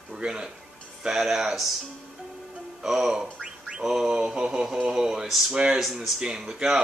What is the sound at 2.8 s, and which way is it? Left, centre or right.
Speech, centre.